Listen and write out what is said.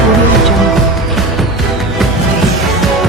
Audio Jungle.